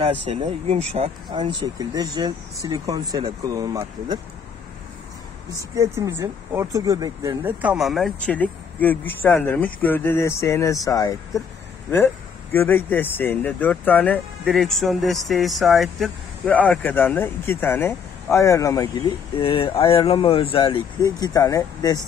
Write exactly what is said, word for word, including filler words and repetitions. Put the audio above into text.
Sele yumuşak, aynı şekilde jel silikon sele kullanılmaktadır. Bisikletimizin orta göbeklerinde tamamen çelik güçlendirilmiş gövde desteğine sahiptir ve göbek desteğinde dört tane direksiyon desteği sahiptir ve arkadan da iki tane ayarlama gibi e, ayarlama özellikli iki tane destek.